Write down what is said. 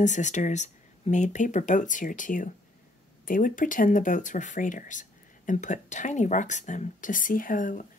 And sisters made paper boats here too. They would pretend the boats were freighters and put tiny rocks in them to see how